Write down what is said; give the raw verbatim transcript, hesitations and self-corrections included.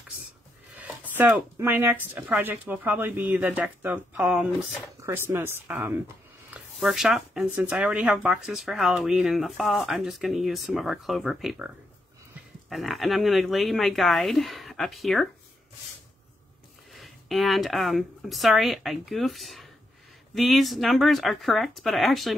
So my next project will probably be the Deck the Palms Christmas um, workshop. And since I already have boxes for Halloween in the fall, I'm just gonna use some of our clover paper and that. And I'm gonna lay my guide up here. And um, I'm sorry, I goofed. These numbers are correct, but I actually